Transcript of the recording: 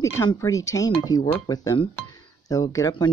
Become pretty tame if you work with them. They'll get up on